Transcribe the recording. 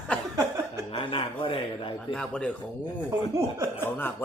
หานาคบ่ได้ก็ได้ หานาคบ่ได้ เข้างู เข้านาค